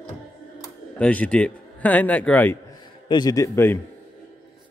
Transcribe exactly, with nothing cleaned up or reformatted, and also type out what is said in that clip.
There's your dip. Ain't that great? There's your dip beam.